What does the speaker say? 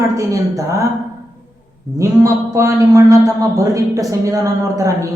ಮಾಡ್ತೀನಿ ಅಂತ ನಿಮ್ಮಪ್ಪ ನಿಮ್ಮಣ್ಣ ತಮ್ಮ ಬರೆದಿಟ್ಟ ಸಂವಿಧಾನ ಅನ್ನೋರ್ ಥರ ನೀವು.